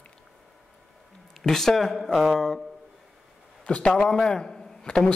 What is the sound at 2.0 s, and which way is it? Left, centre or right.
Speech, centre.